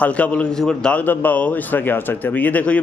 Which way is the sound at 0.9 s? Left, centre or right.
Left.